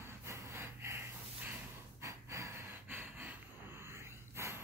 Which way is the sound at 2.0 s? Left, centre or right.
Right.